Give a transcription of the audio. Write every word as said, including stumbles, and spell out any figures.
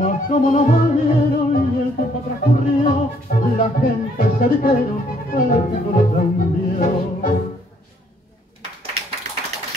Como no volvieron y el tiempo transcurrió, la gente se dijeron, el piccolo se hundió.